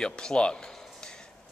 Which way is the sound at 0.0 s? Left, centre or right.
Centre.